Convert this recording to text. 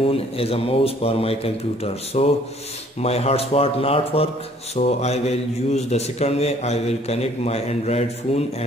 As a mouse for my computer. So my hotspot not work, so I will use the second way. I will connect my Android phone.